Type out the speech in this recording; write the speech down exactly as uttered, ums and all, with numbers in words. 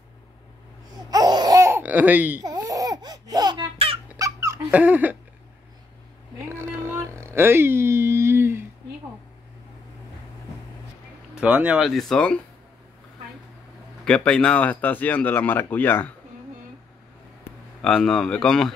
Ay. Venga. Venga, mi amor. Ay. Hijo. Sonia Valdizón. Ay. ¿Qué peinados está haciendo la maracuyá? Uh-huh. Ah, no, ¿cómo?